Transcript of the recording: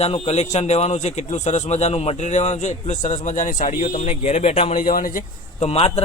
મજાનું કલેક્શન રહેવાનું છે, કેટલું સરસ મજાનું મટીરિયલ રહેવાનું છે, એટલું સરસ મજાની સાડીઓ તમને ઘેરે બેઠા મળી જવાની છે. તો માત્ર